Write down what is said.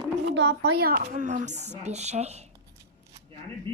Bu da bayağı anlamsız bir şey.